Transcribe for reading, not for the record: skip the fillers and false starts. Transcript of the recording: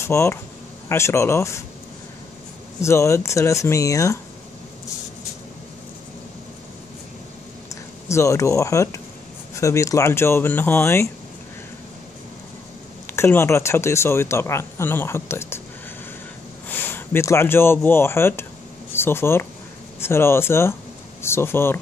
أصفار 10,000 زائد 300 زائد 1، فبيطلع الجواب النهائي. كل مرة تحط يساوي، طبعا أنا ما حطيت، بيطلع الجواب 1 0 3 0.